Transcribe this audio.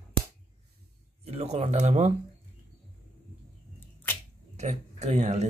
यो local अन्डालाई म ट्याक्कै यहाँ हालिदिन्छु।